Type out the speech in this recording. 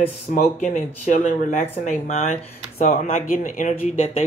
Smoking and chilling, relaxing their mind. So I'm not getting the energy that they